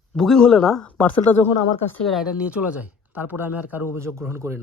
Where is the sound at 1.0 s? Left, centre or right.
Left.